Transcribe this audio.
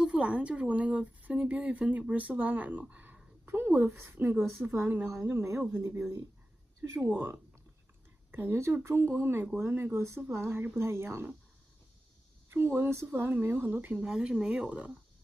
丝芙兰就是我那个 Fenty Beauty 粉底不是丝芙兰买的吗？中国的那个丝芙兰里面好像就没有 Fenty Beauty，就是我感觉就是中国和美国的那个丝芙兰还是不太一样的。中国的丝芙兰里面有很多品牌它是没有的。